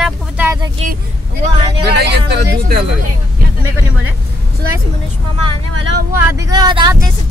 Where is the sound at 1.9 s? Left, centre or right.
Right.